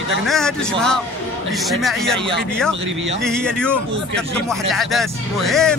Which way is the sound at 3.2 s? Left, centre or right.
Centre.